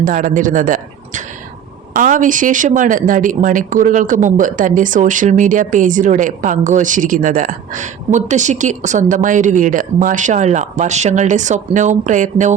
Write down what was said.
നടന്നിരുന്നത്. ആ വിശേഷമാണ് നടി മണിക്കൂറുകൾക്ക് മുമ്പ് തന്റെ സോഷ്യൽ മീഡിയ പേജിലൂടെ പങ്കുവച്ചിരിക്കുന്നത്. മുത്തശ്ശിക്ക് സ്വന്തമായൊരു വീട്, മാഷാ അള്ളാ, വർഷങ്ങളുടെ സ്വപ്നവും പ്രയത്നവും.